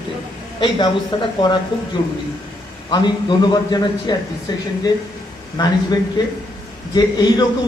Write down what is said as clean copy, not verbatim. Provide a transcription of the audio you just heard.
এই ব্যবস্থাটা করা খুব জরুরি। আমি ধন্যবাদ জানাচ্ছি অ্যাডমিনিস্ট্রেশনকে, ম্যানেজমেন্টকে, যে এইরকম।